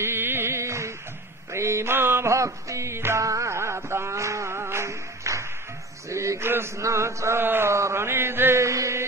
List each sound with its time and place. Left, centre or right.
0.0 s music: right
6.0 s a sound: right
6.8 s mantra: right